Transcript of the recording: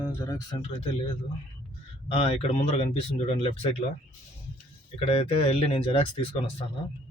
Xerox centre అయితే లేదు. ఇక్కడ ముందర కనిపిస్తుంది చూడండి లెఫ్ట్ సైడ్లో. ఇక్కడైతే వెళ్ళి నేను జెరాక్స్ తీసుకొని వస్తాను.